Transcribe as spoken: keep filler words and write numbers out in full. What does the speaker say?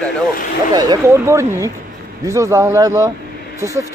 No. Takhle, jako odborník, když to zahlédl, co se v